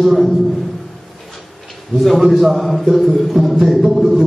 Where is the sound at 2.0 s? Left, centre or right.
Centre.